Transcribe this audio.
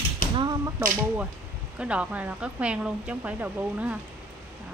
Nó mất đầu bu rồi. Cái đọt này là cái khoen luôn chứ không phải đầu bu nữa ha.